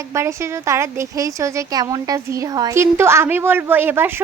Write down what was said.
একবার এসেছো তারা দেখেইছো যে কেমনটা ভিড় হয়, কিন্তু আমি বলবো এবার।